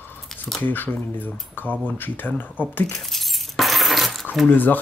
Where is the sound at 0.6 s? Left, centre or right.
Left.